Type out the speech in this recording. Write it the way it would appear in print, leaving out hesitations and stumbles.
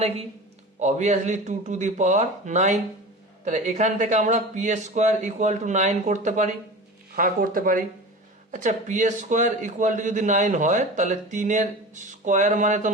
কি? Obviously 2 to the power 9। তাহলে এখান থেকে আমরা P square equal to 9 করতে পারি। হ্যাঁ, করতে পারি। আচ্ছা, P square equal to যদি 9 হয়, তাহলে তিনের স্কোয়ার মানে তো